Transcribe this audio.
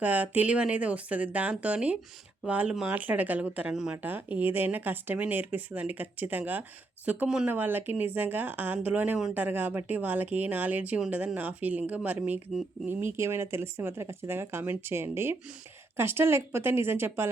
తెలివనేది వస్తది. దాంతోని వాళ్ళు మాట్లాడగలుగుతారనమాట. ఏదైనా కష్టమే నేర్పిస్తదండి ఖచ్చితంగా. సుఖం ఉన్న వాళ్ళకి నిజంగా అందులోనే ఉంటారు కాబట్టి వాళ్ళకి ఏ నాలెడ్జి ఉండదని నా ఫీలింగ్. మరి మీకేమైనా తెలిస్తే మాత్రం ఖచ్చితంగా కామెంట్ చేయండి. కష్టం లేకపోతే నిజం చెప్పాలంటే.